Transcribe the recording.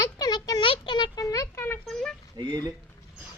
हे गेले.